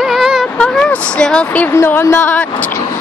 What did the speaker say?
Myself, even though I'm not.